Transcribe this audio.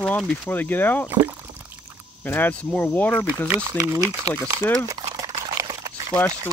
On before they get out. I'm gonna add some more water because this thing leaks like a sieve. Splash it